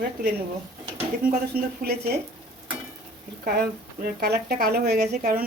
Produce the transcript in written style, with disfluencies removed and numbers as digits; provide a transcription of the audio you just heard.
এবার তুলে নেব। দেখুন কত সুন্দর ফুলেছে, কালারটা কালো হয়ে গেছে, কারণ।